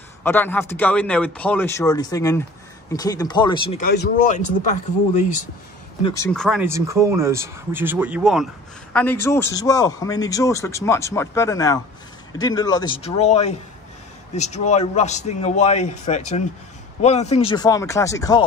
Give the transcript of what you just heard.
I don't have to go in there with polish or anything and keep them polished, and it goes right into the back of all these nooks and crannies and corners, which is what you want. And the exhaust as well. I mean, the exhaust looks much, much better now. It didn't look like this dry rusting away effect. And one of the things you find with classic cars